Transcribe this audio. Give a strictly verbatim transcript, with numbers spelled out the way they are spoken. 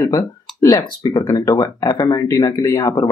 पर left speaker connect होगा। F M antenna के लिए यहाँ पर।